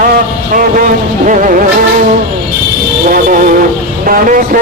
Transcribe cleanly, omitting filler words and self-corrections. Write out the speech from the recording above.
বন্ধু।